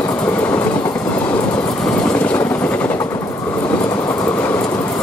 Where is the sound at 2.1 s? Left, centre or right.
Left.